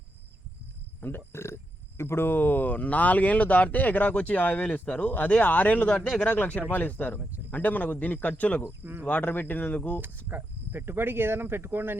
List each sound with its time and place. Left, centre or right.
1.0 s speech: left
8.8 s speech: right
9.0 s speech: left
10.2 s speech: right